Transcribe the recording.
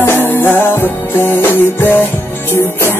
Love it, baby. You got.